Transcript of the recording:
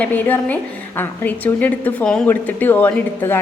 പേര് പറഞ്ഞ് റിച്ചുവിന്റെ അടുത്ത് ഫോൺ കൊടുത്തിട്ട് ഓൻ എടുത്തതാണ്.